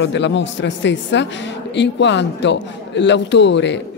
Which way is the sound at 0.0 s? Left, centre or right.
Left.